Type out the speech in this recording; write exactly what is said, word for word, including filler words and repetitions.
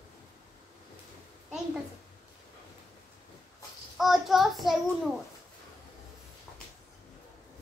treinta segundos. ocho segundos.